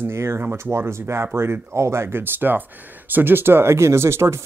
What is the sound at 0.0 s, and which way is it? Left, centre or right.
Speech, right.